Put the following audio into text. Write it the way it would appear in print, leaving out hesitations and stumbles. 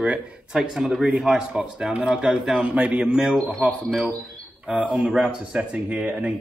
It, take some of the really high spots down, then I'll go down maybe a mil or half a mil on the router setting here, and then